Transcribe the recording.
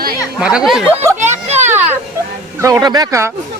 মাথা করছে ওটা বেঁকা।